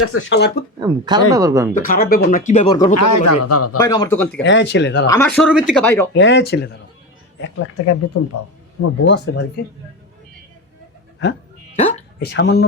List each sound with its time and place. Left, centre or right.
0.0 s speech: left
0.8 s speech: centre
1.7 s speech: left
2.9 s a man's voice: left
3.8 s speech: centre
4.4 s speech: left
5.0 s speech: centre
6.1 s speech: left
11.8 s hiccup: left
12.2 s speech: left